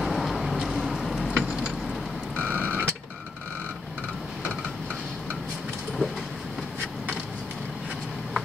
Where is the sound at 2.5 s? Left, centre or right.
Right.